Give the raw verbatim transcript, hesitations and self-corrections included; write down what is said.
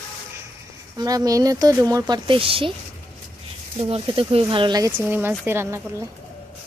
আমরা মেইনে তো ডুমুর পাড়তে এসেছি। ডুমুর খেতে খুবই ভালো লাগে চিংড়ি মাছ দিয়ে রান্না করলে।